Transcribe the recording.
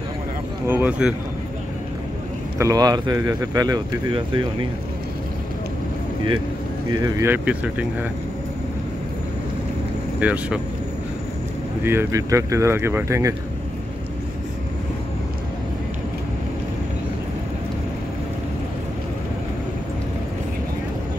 वो बस फिर तलवार से जैसे पहले होती थी वैसे ही होनी है। ये VIP sitting है, air show. VIP direct इधर आके बैठेंगे।